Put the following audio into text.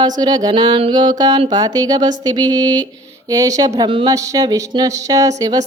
సురగణాన్ లోకాన్ పాతి గభస్తిభిః. ఏష బ్రహ్మశ్చ విష్ణుశ్చ శివ.